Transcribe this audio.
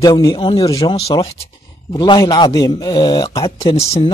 داوني en urgence، رحت والله العظيم قعدت نستنى.